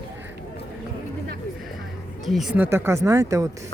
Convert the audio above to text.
Дійсно така, знаєте, от.